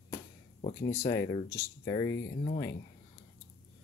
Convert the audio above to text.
What can you say? They're just very annoying.